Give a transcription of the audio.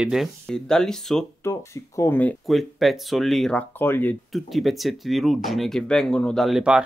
E da lì sotto, siccome quel pezzo lì raccoglie tutti i pezzetti di ruggine che vengono dalle parti